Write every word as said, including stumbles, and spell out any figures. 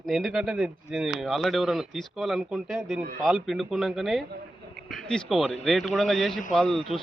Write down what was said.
ఎందుకంటే దీన్ని- దీన్ని ఆల్రెడీ ఎవరైనా తీసుకోవాలనుకుంటే దీన్ని పాలు పిండుకున్నాకనే తీసుకోవాలి. రేటు కూడా చేసి పాలు చూసి.